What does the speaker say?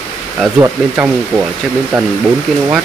Ruột bên trong của chiếc biến tần 4 kW.